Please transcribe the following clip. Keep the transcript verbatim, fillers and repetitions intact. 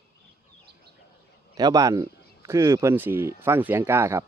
แถวบ้านคือเพิ่นสิฟังเสียงกาครับ